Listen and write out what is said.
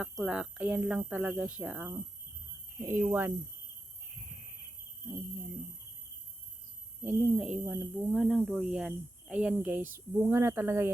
Bulaklak. Ayan lang talaga siya ang naiwan. Ayan. Yan yung naiwan. Bunga ng durian. Ayan guys. Bunga na talaga yan.